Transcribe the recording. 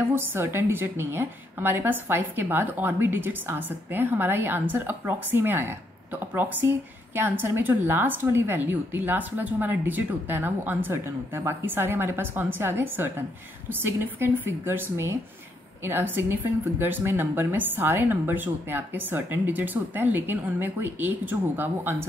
वो certain digit नहीं है, हमारे पास 5 के बाद और भी डिजिट्स आ सकते हैं। हमारा ये आंसर अप्रॉक्सी में आया है, तो अप्रॉक्सी के आंसर में जो लास्ट वाली वैल्यू होती है, लास्ट वाला जो हमारा डिजिट होता है ना, वो अनसर्टन होता है। बाकी सारे हमारे पास कौन से आ गए, सर्टन। तो सिग्निफिकेंट फिगर्स में नंबर में सारे नंबर जो होते हैं आपके सर्टन डिजिट्स होते हैं, लेकिन उनमें कोई एक जो होगा वो अनसर्टन।